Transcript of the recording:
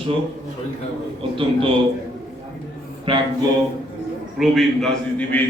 অত্যন্ত প্রাজ্ঞ প্রবীণ রাজনীতিবিদ।